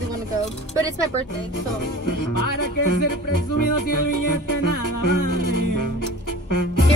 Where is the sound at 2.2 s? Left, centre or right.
Left.